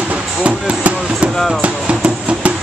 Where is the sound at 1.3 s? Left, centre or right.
Centre.